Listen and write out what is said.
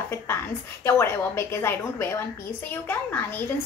Fit pants, yeah, whatever, because I don't wear one piece, so you can manage and